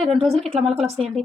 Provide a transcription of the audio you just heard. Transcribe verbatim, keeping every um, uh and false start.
రెండు రోజులకి ఇట్లా మొలకలు వస్తాయండి.